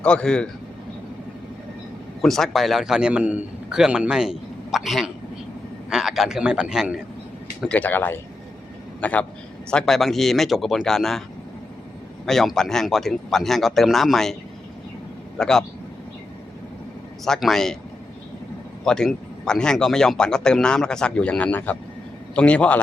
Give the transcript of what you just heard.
ก็คือ คุณซักไปแล้วคราวนี้มันเครื่องมันไม่ปั่นแห้ง อาการเครื่องไม่ปั่นแห้งเนี่ย มันเกิดจากอะไร นะครับ ซักไปบางทีไม่จบกระบวนการนะ ไม่ยอมปั่นแห้งพอถึงปั่นแห้งก็เติมน้ำใหม่ แล้วก็ ซักใหม่ พอถึงปั่นแห้งก็ไม่ยอมปั่นก็เติมน้ำแล้วก็ซักอยู่อย่างนั้นนะครับ ตรงนี้เพราะอะไร